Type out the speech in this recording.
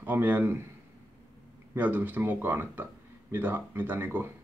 Omien mieltymysten mukaan, että mitä niinku.